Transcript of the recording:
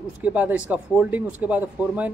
उसके बाद है इसका फोल्डिंग, उसके बाद फोरमैन।